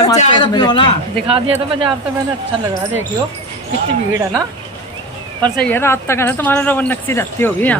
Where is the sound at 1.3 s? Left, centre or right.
Centre.